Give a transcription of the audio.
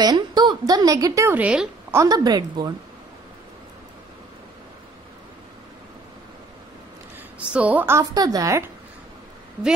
Pin to the negative rail on the breadboard. So after that, we